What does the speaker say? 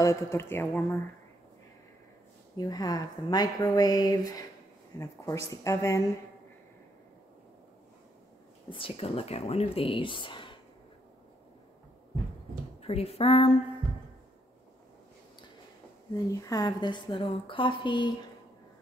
It the tortilla warmer. You have the microwave and of course the oven. Let's take a look at one of these. Pretty firm. And then you have this little coffee.